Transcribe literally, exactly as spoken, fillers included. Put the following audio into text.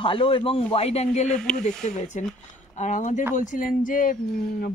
ভালো এবং ওয়াইড অ্যাঙ্গেলে পুরো দেখতে পেয়েছেন। আর আমাদের বলছিলেন যে।